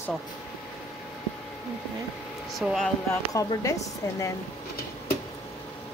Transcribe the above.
Okay. So I'll cover this and then.